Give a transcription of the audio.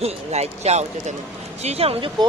来叫这个呢？其实像我们就国。